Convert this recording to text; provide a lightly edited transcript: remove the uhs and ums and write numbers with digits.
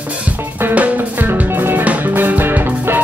(no speech)